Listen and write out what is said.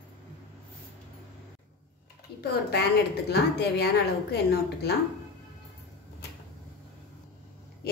இப்போ ஒரு பேன் எடுத்துக்கலாம். தேவையான அளவுக்கு எண்ணெய் விட்டுக்கலாம்.